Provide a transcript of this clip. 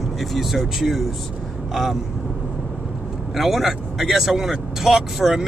if you so choose. And I guess I want to talk for a